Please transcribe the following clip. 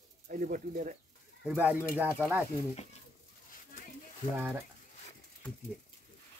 अहिले बटुलेर फेरि बारीमा जहाँ चला त्यहीँ खुवाएर सुत्ने।